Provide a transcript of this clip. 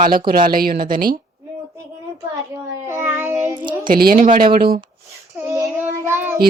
పాలకురాలై ఉన్నదని తెలియని వాడెవడు? ఈ